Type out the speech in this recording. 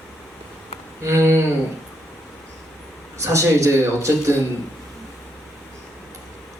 사실 이제 어쨌든.